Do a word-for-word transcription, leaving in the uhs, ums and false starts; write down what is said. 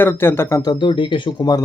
ಇರುತ್ತೆ ಅಂತಕ್ಕಂಥದ್ದು D K Shivakumar.